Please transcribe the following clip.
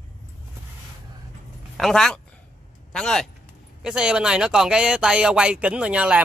Thắng ơi, cái xe bên này nó còn cái tay quay kính rồi nha, làm.